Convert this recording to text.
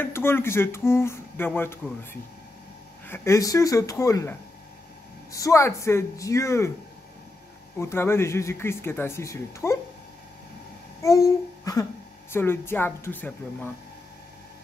Un trône qui se trouve dans votre vie. Et sur ce trône-là, soit c'est Dieu au travers de Jésus-Christ qui est assis sur le trône, ou c'est le diable tout simplement.